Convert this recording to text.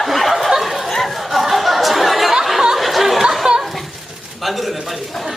지금 아니야. 지금. 만들어내 빨리.